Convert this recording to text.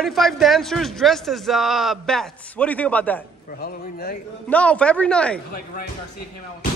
25 dancers dressed as bats. What do you think about that? For Halloween night? No, for every night. Like Ryan Garcia came out with.